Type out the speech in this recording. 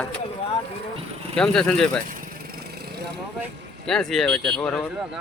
કેમ છે સંજયભાઈ? ક્યાં છીએ અત્યારે સવાર સવાર?